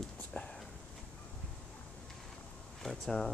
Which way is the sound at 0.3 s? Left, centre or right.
Centre.